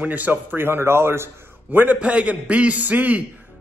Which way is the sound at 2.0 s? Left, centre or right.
Centre.